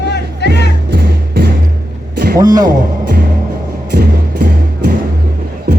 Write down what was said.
Ullu.